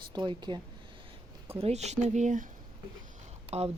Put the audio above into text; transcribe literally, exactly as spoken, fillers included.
Стойки коричневі, а в